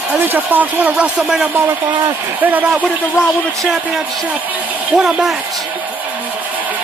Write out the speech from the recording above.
Alicia Fox, what a WrestleMania moment for her. In and out winning the Raw Women's Championship. What a match.